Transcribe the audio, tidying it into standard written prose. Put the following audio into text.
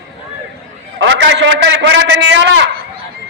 అవకాశం ఉంటుంది, పోరాటం చేయాలా?